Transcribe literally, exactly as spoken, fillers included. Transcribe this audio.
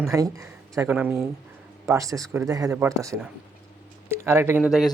নাই, এখন আমি পারচেস করে দেখাতে পারতাছি না। আর একটা কিন্তু দেখেছি।